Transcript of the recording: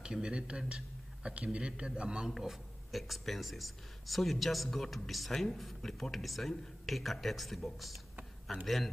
Accumulated amount of expenses. So you just go to design, report design, take a text box, and then